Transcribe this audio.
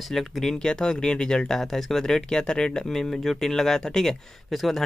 Select green किया था और ग्रीन रिजल्ट आया था। इसके बाद रेड किया था, रेड में जो टिन लगाया था, ठीक है। फिर इसके बाद।